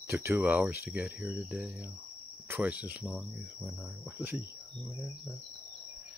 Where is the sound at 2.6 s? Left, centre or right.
Centre.